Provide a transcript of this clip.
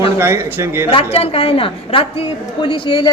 कोण काय एक्शन घेयना? रातच्यान काय ना, राती पोलीस येयले.